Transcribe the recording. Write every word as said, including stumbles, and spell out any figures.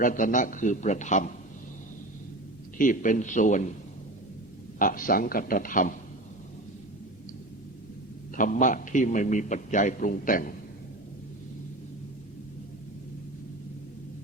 รัตนะคือพระธรรม ที่เป็นส่วนอสังขตธรรม ธรรมะที่ไม่มีปัจจัยปรุงแต่ง